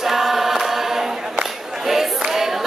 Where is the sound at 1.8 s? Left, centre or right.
Centre.